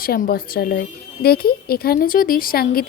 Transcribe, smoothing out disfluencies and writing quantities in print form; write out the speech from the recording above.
শ্যাম বস্ত্রালয়। দেখি এখানে যদি সঙ্গীত।